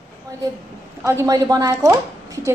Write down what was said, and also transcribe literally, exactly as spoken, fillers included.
मैले अघि मैले बनाएको फिटे।